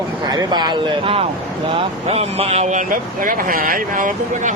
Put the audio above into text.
หายไปบานเลย อ้าวเหรอ แล้วมาเอากันแบบแล้วก็หายมาเอากันปุ๊บแล้วก็